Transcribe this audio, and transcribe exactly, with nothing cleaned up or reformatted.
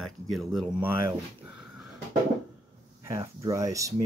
You get a little mild half dry smear.